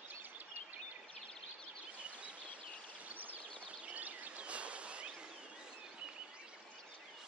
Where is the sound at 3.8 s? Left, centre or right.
Right.